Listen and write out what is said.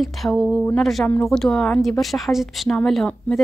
ونرجع من غدوة عندي برشا حاجات باش نعملهم.